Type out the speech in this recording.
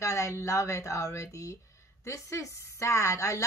God, I love it already. This is sad. I love.